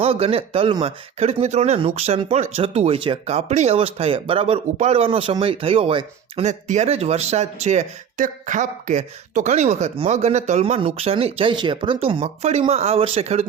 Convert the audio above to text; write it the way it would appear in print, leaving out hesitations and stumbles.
મગ અને તલમાં ખેડૂત મિત્રોને નુકસાન પણ જતું હોય છે. કાપણી અવસ્થાએ બરાબર ઉપાડવાનો સમય થયો હોય અને ત્યારે જ વરસાદ છે તે ખાબકે તો ઘણી વખત મગ અને તલમાં નુકસાની જાય છે. પરંતુ મગફળીમાં આ વર્ષે ખેડૂત